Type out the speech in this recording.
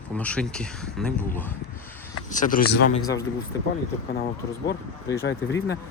По машинці не було. Все, друзі, з вами, як завжди, був Степан, YouTube канал «Авторозбор». Приїжджайте в Рівне.